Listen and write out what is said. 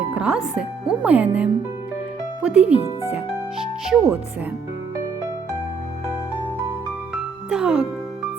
Прикраси у мене. Подивіться, що це? Так,